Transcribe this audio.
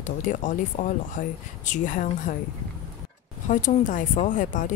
倒啲 olive oil 落去煮香佢。開中大火去爆啲。